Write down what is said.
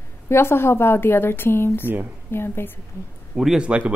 We also help out the other teams. Yeah. Yeah, basically. What do you guys like about